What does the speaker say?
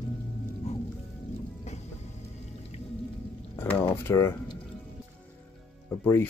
And after a brief